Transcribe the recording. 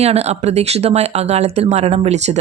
അപ്രതീക്ഷിതമായി അകാലത്തിൽ മരണം വിളിച്ചത്.